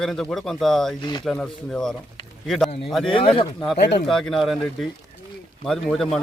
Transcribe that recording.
కూడా కొంత ఇది ఇట్లా నడుస్తుంది వ్యవహారం. ఇక అది నా పేరు కాకినారాయణ రెడ్డి, మాది మోతే.